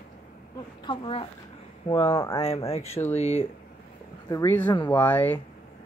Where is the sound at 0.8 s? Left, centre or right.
Left.